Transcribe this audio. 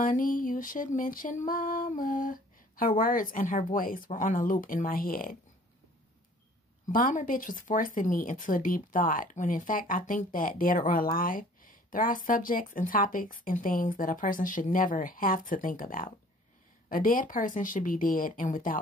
Funny you should mention mama. Her words and her voice were on a loop in my head. Bomber Bitch was forcing me into a deep thought when in fact I think that, dead or alive, there are subjects and topics and things that a person should never have to think about. A dead person should be dead and without